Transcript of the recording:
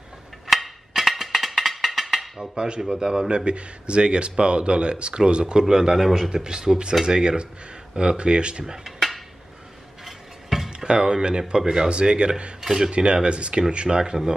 Ali pažljivo da vam ne bi zeger spao dole skroz do kurbule, onda ne možete pristupiti sa zegerom kliještima. Evo, ovim meni je pobjegao zeger, međutim nema veze, skinut ću naknadno.